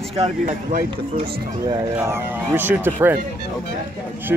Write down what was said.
It's got to be like right the first time. Yeah. We shoot to print. Okay. Shoot.